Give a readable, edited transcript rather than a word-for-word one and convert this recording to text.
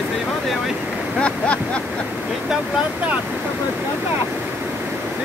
Isso aí valeu, hein? Quem tá plantado, quem tá plantado tá.